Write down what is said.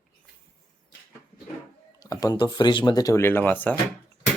आपण तो फ्रीजमध्ये ठेवलेला मासा.